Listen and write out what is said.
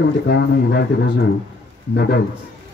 కారణం ఇవాళ రోజు మొబైల్స్.